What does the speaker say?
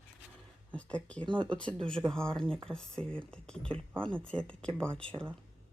Ось такі. Ну, оці дуже гарні, красиві такі тюльпани. Це я такі бачила.